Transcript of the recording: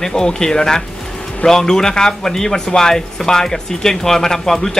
นี่ก็โอเคแล้วนะ ลองดูนะครับ วันนี้วันสบายสบายกับซีเก้งทอยมาทำความรู้จัก